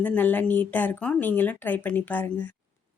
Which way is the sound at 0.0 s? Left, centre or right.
Left.